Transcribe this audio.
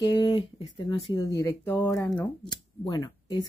qué no ha sido directora, ¿no? Bueno, es